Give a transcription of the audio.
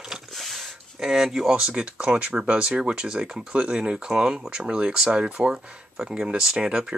And you also get Clone Trooper Buzz here, which is a completely new clone, which I'm really excited for. If I can get him to stand up here.